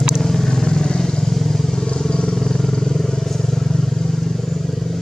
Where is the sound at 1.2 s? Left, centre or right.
Centre.